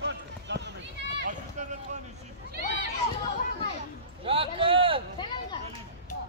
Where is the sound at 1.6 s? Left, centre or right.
Right.